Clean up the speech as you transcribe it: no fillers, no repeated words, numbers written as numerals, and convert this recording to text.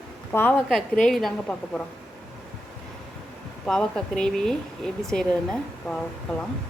பாவக்காய் கிரேவி தாங்க பார்க்க போகிறோம். பாவக்காய் கிரேவி எப்படி செய்கிறதுன்னு பார்க்கலாம்.